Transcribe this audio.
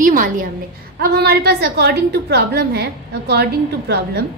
मान लिया हमने। अब हमारे पास according to problem है, according to problem.